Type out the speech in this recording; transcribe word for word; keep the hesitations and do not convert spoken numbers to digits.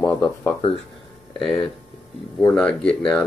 Motherfuckers, and we're not getting out.